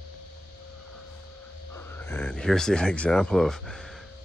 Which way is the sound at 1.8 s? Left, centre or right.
Centre.